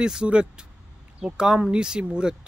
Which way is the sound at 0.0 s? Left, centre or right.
Centre.